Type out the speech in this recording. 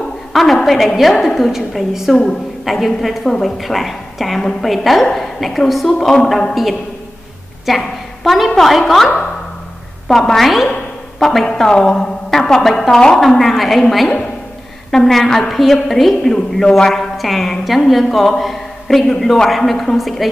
អស់នៅពេលដែលយើងទទួលជឿព្រះយេស៊ូវ តែយើងត្រូវធ្វើអ្វីខ្លះ? ចា មុនពេលទៅអ្នកគ្រូសួរប្អូនម្ដងទៀត។ ចា ពណ៌នេះពណ៌អីកូន? ពណ៌បៃតង។ តើពណ៌បៃតងតំណាងឲ្យអីមិញ? តំណាងឲ្យភាពរីកលូតលាស់។ ចា អញ្ចឹងយើងក៏រីកលូតលាស់នៅក្នុងសេចក្តី